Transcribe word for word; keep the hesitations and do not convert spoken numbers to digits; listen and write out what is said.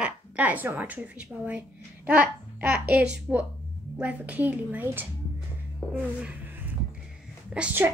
That, that is not my trophies, by the way. That that is what whatever Keely made. Mm. Let's check.